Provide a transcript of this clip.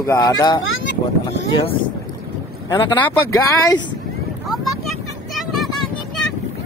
Juga ada buat anak kecil. Enak kenapa, guys? Ombaknya kencang dan anginnya.